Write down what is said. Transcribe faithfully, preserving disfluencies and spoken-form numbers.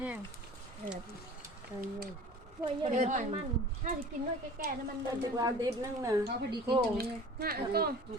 แห้ง แบบ หน่วยเยอะมันมันถ้าจะกินด้วยแก่ๆนะมัน มัน ว่าดิบนึงนะ เขาพอดีกินตรงนี้ น่ะก็